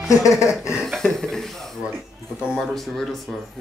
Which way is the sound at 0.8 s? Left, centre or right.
Centre.